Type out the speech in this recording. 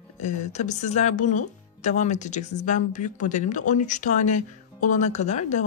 Tabii sizler bunu devam ettireceksiniz. Ben büyük modelimde 13 tane olana kadar devam.